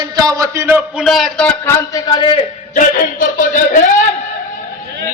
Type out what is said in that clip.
यांच्या वतीनं पुन्हा एकदा क्रांतिकारी जय भीम करतो. जय भीम.